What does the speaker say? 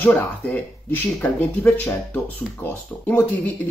Maggiorate di circa il 20% sul costo. I motivi li